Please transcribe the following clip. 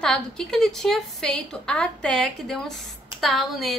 O que que ele tinha feito até que deu um estalo nele.